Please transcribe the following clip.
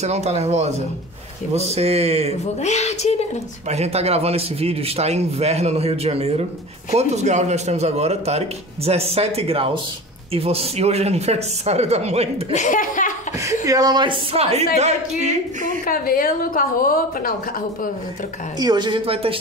Você não tá nervosa? Você... Eu vou ganhar, time. A gente tá gravando esse vídeo, está inverno no Rio de Janeiro. Quantos graus nós temos agora, Tarek? 17 graus. E hoje é aniversário da mãe dela. E ela vai sair daqui com o cabelo, com a roupa. Não, a roupa eu vou trocar. E hoje a gente vai testar.